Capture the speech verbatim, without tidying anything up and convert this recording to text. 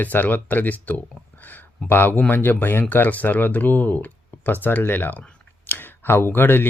सर्वत्र दिसतो. भागू म्हणजे भयंकर, सर्वदूर पसरलेला. हा उघड.